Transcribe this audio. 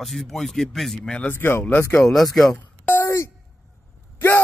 These boys get busy, man. Let's go. Let's go. Let's go. Hey, go!